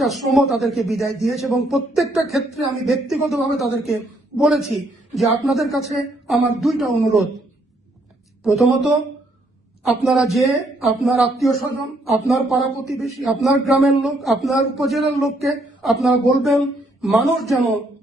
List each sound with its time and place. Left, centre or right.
0.0 s speech: centre
8.4 s speech: centre